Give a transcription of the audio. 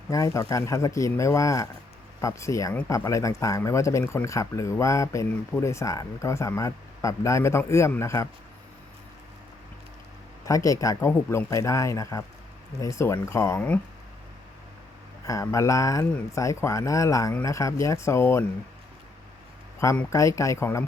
ง่ายต่อการ touch screen ไม่ว่าปรับเสียงปรับอะไรต่างๆ ไม่ว่าจะเป็นคนขับหรือว่าเป็นผู้โดยสารก็สามารถปรับได้ไม่ต้องเอื้อมนะครับ ถ้าเกะกะก็หุบลงไปได้นะครับ ในส่วนของ balance ซ้ายขวาหน้าหลังนะครับ แยกโซน ความใกล้ไกลของลำ